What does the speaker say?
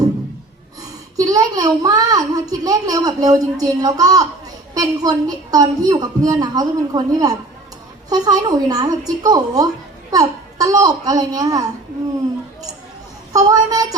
คิดเลขเร็วมากนะคะคิดเลขเร็วแบบเร็วจริง ๆ แล้วก็เป็นคนที่ตอนที่อยู่กับเพื่อนนะเขาจะเป็นคนที่แบบ คล้ายๆหนูอยู่นะแบบจิ๊กโก๋แบบตลกอะไรเงี้ยค่ะ เพราะว่าแม่